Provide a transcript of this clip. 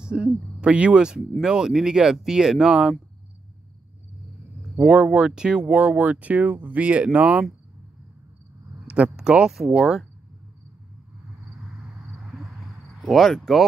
For U.S. military, then you got Vietnam, World War II, World War II, Vietnam, the Gulf War. A lot of Gulf.